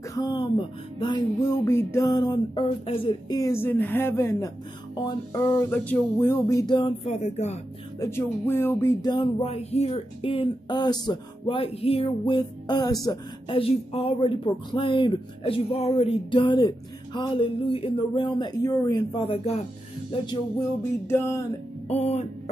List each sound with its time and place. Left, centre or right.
0.1 s music: centre
8.0 s music: centre
21.8 s music: left